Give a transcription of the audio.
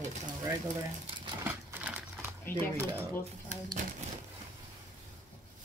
With some regular Doritos.